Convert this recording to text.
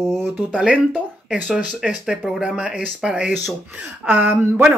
Tu talento. Eso es, este programa es para eso. Bueno.